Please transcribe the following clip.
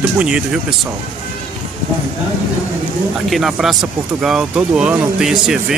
Muito bonito, viu, pessoal? Aqui na Praça Portugal, todo ano tem esse evento.